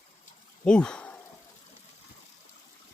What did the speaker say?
어휴.